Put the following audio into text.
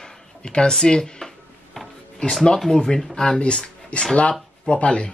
You can see it's not moving and it's lapped properly.